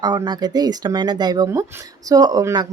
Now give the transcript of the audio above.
నాకైతే ఇష్టమైన దైవము. సో నాకు.